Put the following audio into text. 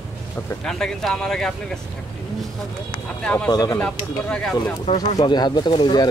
ওকে। গানটা কিন্তু আমার আগে আপনার কাছে থাকবে। আপনি আমার চ্যানেলে আপলোড করার আগে আপনি তোমার হাত ব্যথা করে ওই যে।